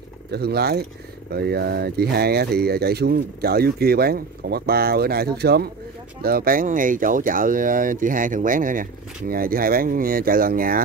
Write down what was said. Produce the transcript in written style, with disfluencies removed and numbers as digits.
cho thương lái. Rồi chị hai thì chạy xuống chợ dưới kia bán, còn bác ba bữa nay thức sớm bán ngay chỗ chợ chị hai thường bán nữa nha. Nhà chị hai bán chợ gần nhà.